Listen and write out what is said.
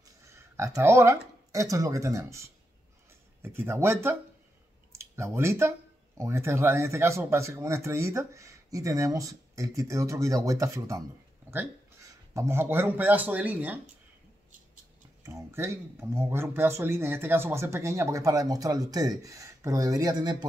Hasta ahora, esto es lo que tenemos. El quitavuelta, la bolita, o en este caso parece como una estrellita, y tenemos el otro quitavuelta flotando. ¿Ok? Vamos a coger un pedazo de línea. Ok, vamos a coger un pedazo de línea. En este caso va a ser pequeña porque es para demostrarle a ustedes, pero debería tener por